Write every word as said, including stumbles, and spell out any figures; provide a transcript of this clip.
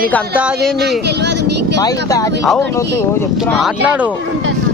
నీకు అంతా అదేంది? తెలియదు నీకు. బాయ్, ఇంత attitude అవు. ఉండొద్దు, చెప్తున్నా. మాట్లాడు.